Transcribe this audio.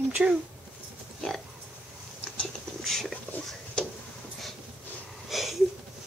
True. Yep. Came true.